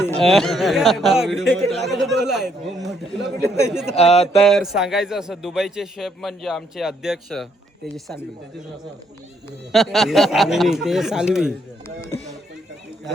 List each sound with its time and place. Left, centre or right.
0.0 s a man's voice: centre
3.4 s speech: centre
3.9 s speech: left
4.4 s a man's voice: centre
9.7 s a man's voice: centre